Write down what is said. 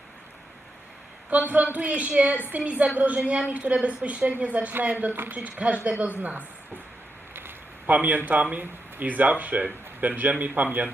Konfrontuje się z tymi zagrożeniami, które bezpośrednio zaczynają dotyczyć każdego z nas. Pamiętamy i zawsze będziemy pamiętać.